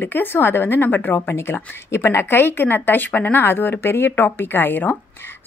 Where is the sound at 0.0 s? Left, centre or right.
Left.